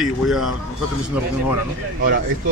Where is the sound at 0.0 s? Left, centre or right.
Centre.